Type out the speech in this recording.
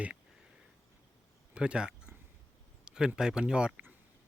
เพื่อจะ ขึ้นไปบนยอด